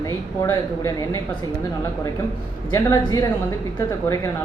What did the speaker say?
நெய் போட இருக்கக்கூடிய அந்த எண்ணெய் பசை வந்து நல்லா குறைக்கும். ஜென்ரலாக ஜீரகம் வந்து பித்தத்தை குறைக்கிறனால.